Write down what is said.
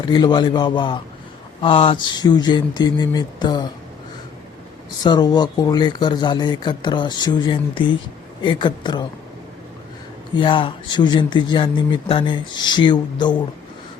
रीलवाले बाबा. आज शिवजयंती निमित्त सर्व कुर्लेकर झाले एकत्र, शिवजयंती एकत्र. या शिवजयंतीच्या निमित्ताने शिव दौड.